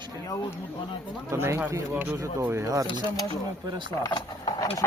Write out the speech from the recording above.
Тоненькі і дуже довгі, гарні. Це все можемо переслати.